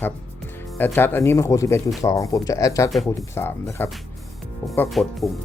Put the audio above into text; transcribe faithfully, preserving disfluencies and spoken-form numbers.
ครับ adjust อันนี้มัน หกสิบเอ็ดจุดสอง ผมจะ adjust ไป หกสิบสาม นะครับ ผมก็กดปุ่ม